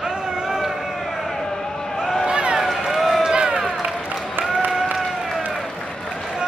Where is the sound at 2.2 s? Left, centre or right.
Right.